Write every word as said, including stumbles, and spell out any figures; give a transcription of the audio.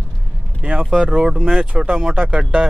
यहाँ पर रोड में छोटा मोटा गड्ढा।